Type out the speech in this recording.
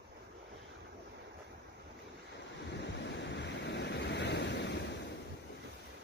(no speech)